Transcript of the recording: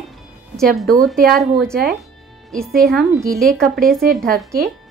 जब डो तैयार हो जाए इसे हम गीले कपड़े से ढक के